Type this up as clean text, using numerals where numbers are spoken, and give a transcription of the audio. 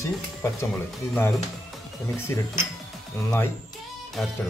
പച്ചമുളക് ഈ നാലും മിക്സിയിലിട്ട് നന്നായി അരച്ചെടുക്കും.